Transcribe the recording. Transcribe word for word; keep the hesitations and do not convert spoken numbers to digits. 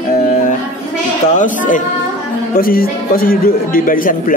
Uh, because eh posisi posisi duduk di barisan belakang.